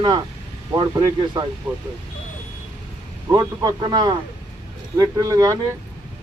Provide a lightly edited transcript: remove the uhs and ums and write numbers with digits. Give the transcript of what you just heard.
వాడు బ్రేక్ వేసి ఆగిపోతాడు. రోడ్డు పక్కన లెట్రిన్లు కానీ.